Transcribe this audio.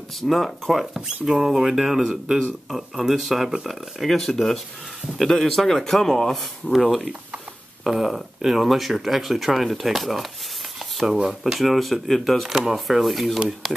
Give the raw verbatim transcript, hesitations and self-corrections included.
It's not quite going all the way down as it does on this side, but that, I guess it does. It does. It's not gonna come off really, uh, you know, unless you're actually trying to take it off. So, uh, but you notice it, it does come off fairly easily.